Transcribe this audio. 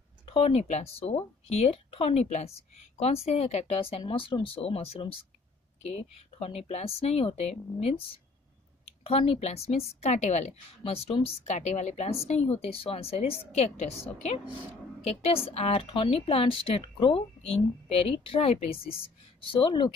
Thorny plants. So here thorny plants कौन से है? Cactus and mushroom. So mushrooms के थॉर्नी प्लांट्स नहीं होते, means thorny plants means कांटे वाले, मशरूम्स कांटे वाले प्लांट्स नहीं होते। So answer is cactus. Okay, cactus are thorny plants that grow in very dry places. So look.